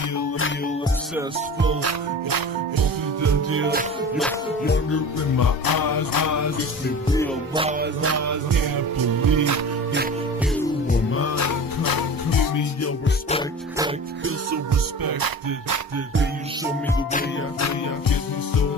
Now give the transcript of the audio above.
Feel successful, the deal. You're younger in my eyes, makes me realize I can't believe you were mine. Come give me your respect, feel so respected. The way you show me the way I get me so.